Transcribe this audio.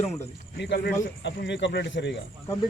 ఉంటుంది. మీ కంప్లీట్ అప్పుడు మీ complete sir ఇక. కంప్లీట్.